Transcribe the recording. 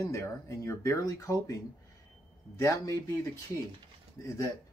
In there and you're barely coping, that may be the key, that